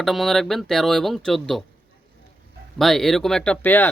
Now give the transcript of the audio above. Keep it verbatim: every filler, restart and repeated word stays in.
মনে রাখবেন তেরো এবং চোদ্দো। ভাই, এরকম একটা পেয়ার।